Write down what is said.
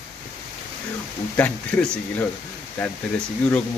Udan terus iki lho. Dan terus iki urung.